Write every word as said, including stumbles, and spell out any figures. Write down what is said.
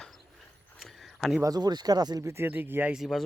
আনি বাজু পরিষ্কার আছিল, ভিতরে দিয়ে গিয়া আইছি বাজু।